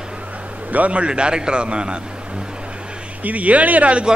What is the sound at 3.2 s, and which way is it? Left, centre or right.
Speech, right.